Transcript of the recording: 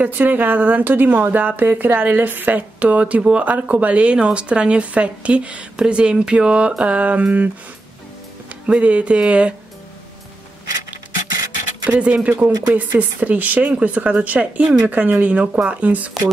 Che è andata tanto di moda per creare l'effetto tipo arcobaleno o strani effetti, per esempio vedete, per esempio con queste strisce, in questo caso c'è il mio cagnolino qua in sfondo.